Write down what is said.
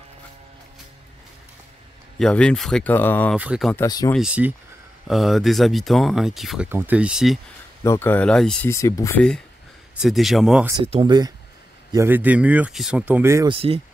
Il y avait une fréquentation ici des habitants, hein, qui fréquentaient ici. Donc là, ici, c'est bouffé, c'est déjà mort, c'est tombé. Il y avait des murs qui sont tombés aussi.